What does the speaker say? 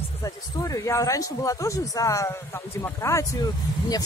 Сказать историю. Я раньше была тоже за там демократию. Меня в